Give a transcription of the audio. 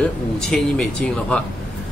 5000亿美金的话。